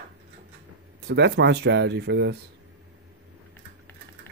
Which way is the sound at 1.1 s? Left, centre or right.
Right.